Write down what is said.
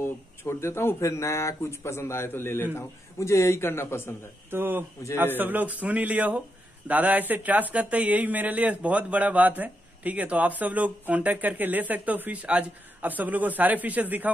छोड़ देता हूँ, फिर नया कुछ पसंद आए तो ले लेता हूँ। मुझे यही करना पसंद है। तो आप सब लोग सुन ही लिया हो, दादा ऐसे ट्रस्ट करते हैं, यही मेरे लिए बहुत बड़ा बात है, ठीक है। तो आप सब लोग कांटेक्ट करके ले सकते हो फिश। आज आप सब लोगों को सारे फिशेस दिखाऊं।